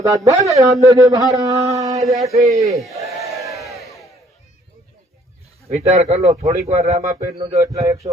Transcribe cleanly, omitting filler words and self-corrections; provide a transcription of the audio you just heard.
બોલે રામદેવજી મહારાજ કી. વિચાર કર લો, થોડીક વાર રામાપીર નું જો એટલા 100.